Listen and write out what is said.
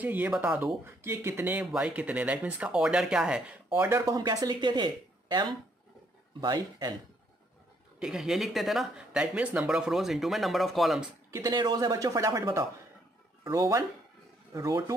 ये बता दो कि ये कितने बाई कितने, that means इसका ऑर्डर क्या है। ऑर्डर को हम कैसे लिखते थे, m by n, ठीक है, ये लिखते थे ना। That means number of rows into में number of columns. कितने रोज है बच्चों फटाफट बताओ, रो 1, रो 2।